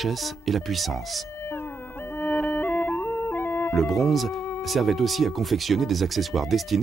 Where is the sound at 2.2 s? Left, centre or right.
Left.